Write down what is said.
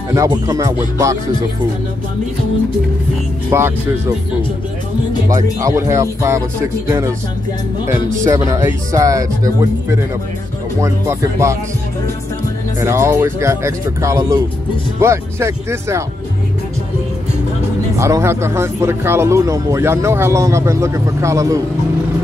And I would come out with boxes of food. Boxes of food. Like I would have 5 or 6 dinners and 7 or 8 sides that wouldn't fit in a one fucking box. And I always got extra callaloo. But check this out. I don't have to hunt for the callaloo no more. Y'all know how long I've been looking for callaloo.